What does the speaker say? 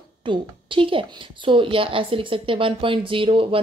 2, ठीक है। सो या ऐसे लिख सकते हैं 1.0,